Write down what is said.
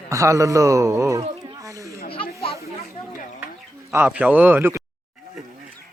Hello. A phiao, look.